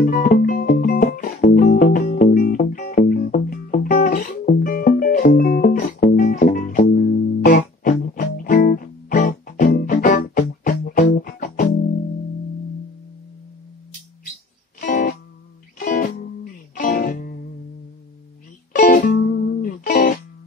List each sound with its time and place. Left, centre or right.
0.0 s music: left
14.8 s music: left
18.8 s music: left